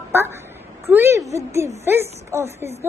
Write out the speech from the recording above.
Up a tree with the wisp of his.